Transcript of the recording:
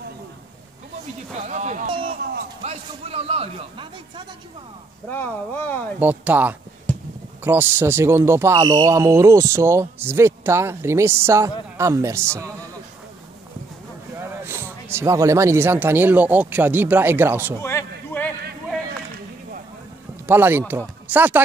Botta, cross secondo palo, Amoroso, svetta, rimessa, Hammers. Si va con le mani di Santaniello, occhio ad Ibra e Grauso. Palla dentro, salta.